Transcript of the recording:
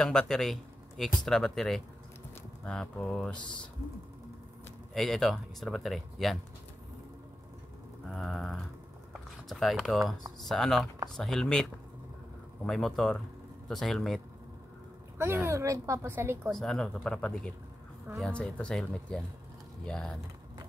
Isang battery, extra battery. Tapos eh, ito, extra battery. Yan. At saka ito sa ano, sa helmet. Kung may motor, ito sa helmet. Ano yung red, Papa, sa likod? Sa ano, ito para padikit. Yan, sa ito sa helmet yan. Yan.